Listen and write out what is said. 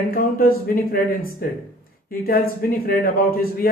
Encounters Winifred instead. He tells Winifred about his